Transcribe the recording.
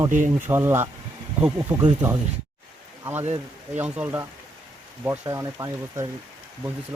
ইনশাল্লাহ খুব উপকৃত হবে। আমাদের এই অঞ্চলটা বর্ষায় অনেক পানি অবস্থায় বঞ্চিত ছিল।